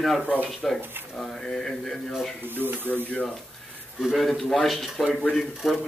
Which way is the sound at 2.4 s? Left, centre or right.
Right.